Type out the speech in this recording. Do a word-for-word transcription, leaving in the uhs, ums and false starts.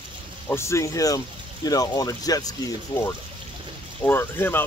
Or seeing him, you know, on a jet ski in Florida, or him out.